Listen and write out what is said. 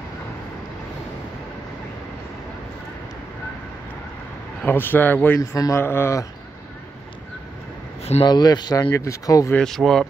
Outside waiting for my Lyft so I can get this COVID swab.